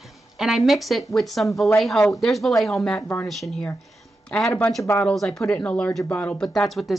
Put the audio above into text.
And I mix it with some Vallejo. There's Vallejo matte varnish in here. I had a bunch of bottles. I put it in a larger bottle, but that's what this